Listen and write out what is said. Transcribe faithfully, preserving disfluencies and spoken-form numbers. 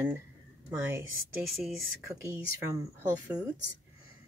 My Stacy's cookies from Whole Foods.